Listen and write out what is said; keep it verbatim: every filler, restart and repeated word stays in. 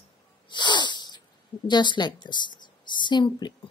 Just like this, simply.